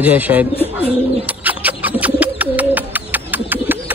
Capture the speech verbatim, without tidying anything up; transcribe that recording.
जाए शायद।